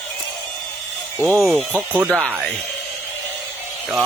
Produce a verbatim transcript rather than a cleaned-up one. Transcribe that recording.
โอ้ crocodile.